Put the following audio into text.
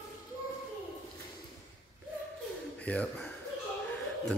Yep. The